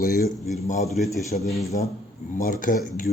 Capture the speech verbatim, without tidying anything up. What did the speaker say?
Bir mağduriyet yaşadığınızdan marka